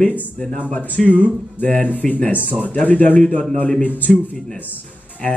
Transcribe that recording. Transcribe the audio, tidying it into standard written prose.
The number 2, then fitness. So www.nolimit2fitness.